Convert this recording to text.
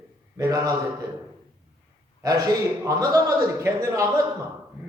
Mevlana Hazretleri. Her şeyi anlat ama dedi, kendini anlatma.